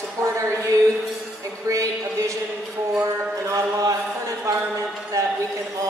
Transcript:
Support our youth and create a vision for an Ottawa, for an environment that we can all.